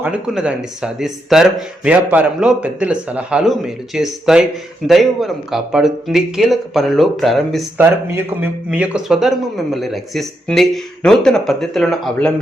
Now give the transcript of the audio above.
అనుకున్న దాన్ని సాధిస్తారు. వ్యాపారంలో పెద్దల సలహాలు మేలు చేస్తాయి. దైవబలం కాపాడుతుంది. కీలక పనులు ప్రారంభిస్తారు. మీ యొక్క స్వధర్మం మిమ్మల్ని రక్షిస్తుంది. నూతన పద్ధతులను.